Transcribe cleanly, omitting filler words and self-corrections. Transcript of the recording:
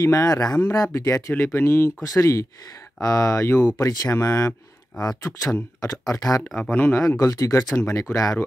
मा राम्रा विद्यार्थीहरूले पनि कसरी यो परीक्षामा चुक्छन्, अर्थात् भनौँ न गल्ती गर्छन् भन्ने कुराहरू।